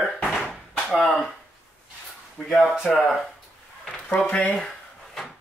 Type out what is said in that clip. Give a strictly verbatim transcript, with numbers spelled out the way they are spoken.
Um, we got uh, propane.